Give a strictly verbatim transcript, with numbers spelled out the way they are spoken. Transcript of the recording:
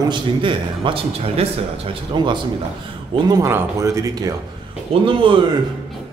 다용실인데 마침 잘 됐어요. 잘 찾아온 것 같습니다. 원룸 하나 보여드릴게요. 원룸을.